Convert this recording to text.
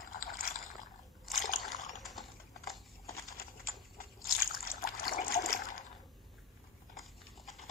(no speech)